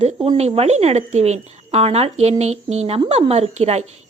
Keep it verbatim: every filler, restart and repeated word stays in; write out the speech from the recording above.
உன்னை வழி நடத்துவேன். ஆனால் என்னை நீ நம்ப மறுக்கிறாய்.